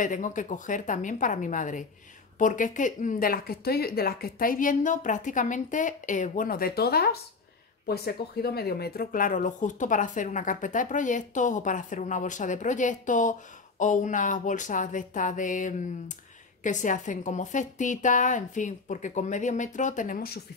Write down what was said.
Tengo que coger también para mi madre. Porque es que de las que estáis viendo, prácticamente, bueno, de todas, pues he cogido medio metro, claro, lo justo para hacer una carpeta de proyectos o para hacer una bolsa de proyectos o unas bolsas de estas de que se hacen como cestitas, en fin, porque con medio metro tenemos suficiente.